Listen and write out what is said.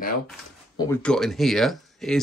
Now, what we've got in here is